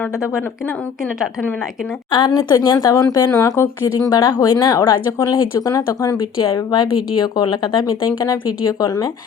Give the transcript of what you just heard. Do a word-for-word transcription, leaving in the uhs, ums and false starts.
ᱱᱚᱰᱮ ᱫᱚ ᱵᱟᱹᱱᱩᱜ ᱠᱤᱱᱟ, ᱩᱱᱠᱤᱱ ᱮᱴᱟᱜ ᱴᱷᱮᱱ ᱢᱮᱱᱟᱜ ᱠᱤᱱᱟ᱾ ᱟᱨ ᱱᱤᱛᱚᱜ ᱧᱮᱞ ᱛᱟᱵᱚᱱ ᱯᱮ, ᱱᱚᱣᱟ ᱠᱚ ᱠᱤᱨᱤᱧ ᱵᱟᱲᱟ ᱦᱩᱭᱱᱟ᱾ ᱚᱲᱟᱜ ᱡᱚᱠᱷᱚᱱ ᱞᱮ ᱦᱤᱡᱩᱜ ᱠᱟᱱᱟ, ᱛᱚᱠᱷᱚᱱ ᱵᱤᱴᱤ ᱟᱡ ᱵᱟᱵᱟᱭ ᱵᱷᱤᱰᱤᱭᱳ ᱠᱚᱞ ᱟᱠᱟᱫᱟ, ᱢᱤᱛᱟᱹᱧ ᱠᱟᱱᱟ ᱵᱷᱤᱰᱤᱭᱳ ᱠᱚᱞ ᱢᱮ᱾